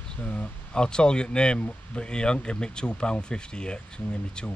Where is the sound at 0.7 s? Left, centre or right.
Left.